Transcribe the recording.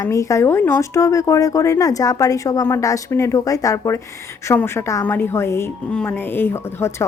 আমিই খাই। ওই নষ্ট হবে করে করে না যা পারি সব আমার ডাস্টবিনে ঢোকাই, তারপরে সমস্যাটা আমারই হয়। এই মানে এই হচ্ছে।